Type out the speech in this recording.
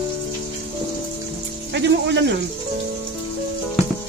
Pwede mo ulam yun.